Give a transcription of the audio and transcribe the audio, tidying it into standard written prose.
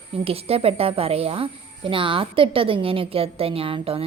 നിങ്ങൾക്ക് ഇഷ്ടപ്പെട്ടാൽ പറയുക. പിന്നെ ആത്തിട്ടത് ഇങ്ങനെയൊക്കെ തന്നെയാണ് കേട്ടോ.